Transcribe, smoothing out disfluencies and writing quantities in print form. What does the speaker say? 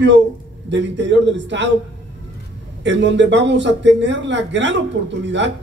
Del interior del estado, en donde vamos a tener la gran oportunidad.